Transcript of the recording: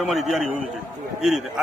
અમારી તૈયારી હોવી જોઈએ એ રીતે.